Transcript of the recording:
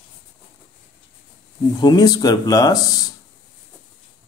ভূমি square plus.